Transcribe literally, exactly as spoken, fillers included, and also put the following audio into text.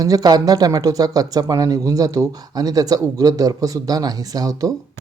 म्हणजे कांदा टमॅटोचा कच्चापणा निघून जातो आणि त्याचा उग्र दर्पसुद्धा नाहीसा होतो.